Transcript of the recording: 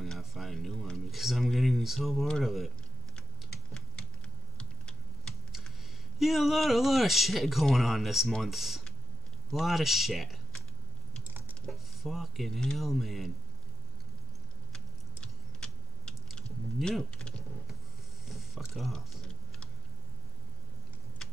I gotta find a new one because I'm getting so bored of it. Yeah, a lot of shit going on this month. A lot of shit. Fucking hell, man. No. Fuck off.